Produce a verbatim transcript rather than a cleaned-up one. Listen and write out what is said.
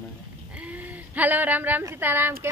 હાલો, Ram Ram Sitaram.